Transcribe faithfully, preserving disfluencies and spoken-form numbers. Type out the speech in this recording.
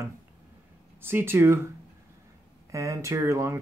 C two, anterior longitudinal.